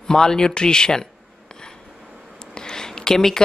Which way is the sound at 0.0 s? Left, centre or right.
Centre.